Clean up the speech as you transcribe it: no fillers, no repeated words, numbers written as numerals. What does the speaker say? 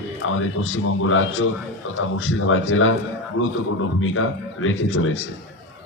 আমাদের পশ্চিমবঙ্গ রাজ্য তথা মুর্শিদাবাদ জেলা গুরুত্বপূর্ণ ভূমিকা রেখে চলেছে।